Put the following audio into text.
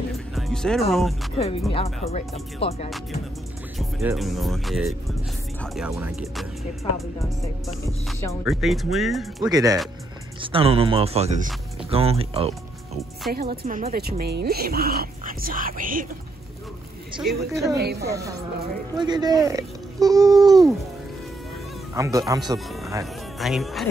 You said it wrong. Couldn't be me. I'll correct the fuck out of you. Yeah, I'm going ahead. Talk y'all when I get there. They probably gonna say fucking Shona. Birthday twin? Look at that. Stun on them motherfuckers. Go ahead. Oh. Oh. Say hello to my mother, Tremaine. Hey, Mom. I'm sorry. Just look at her. Look at that. Ooh. I'm good. I'm so. I didn't.